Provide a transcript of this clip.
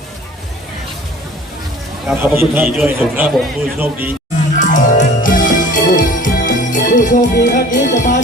ครับขอบพระคุณ ยินดีด้วยนะครับผู้โชคดี ผู้โชคดีท่านนี้จะมา